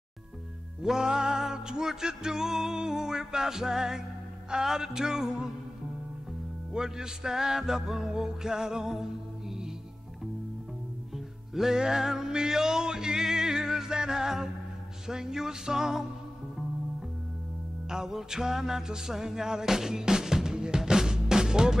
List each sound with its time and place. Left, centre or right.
0.8 s music: right
6.7 s music: right
11.5 s music: centre
17.8 s music: centre